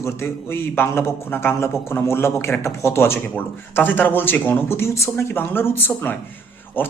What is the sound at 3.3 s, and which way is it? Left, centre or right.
Speech, left.